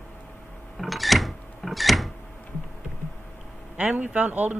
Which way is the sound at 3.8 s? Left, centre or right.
Right.